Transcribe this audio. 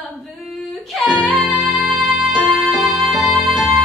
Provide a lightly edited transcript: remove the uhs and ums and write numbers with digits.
Bouquet.